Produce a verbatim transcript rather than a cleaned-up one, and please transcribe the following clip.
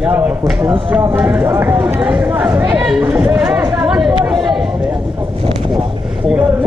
Four.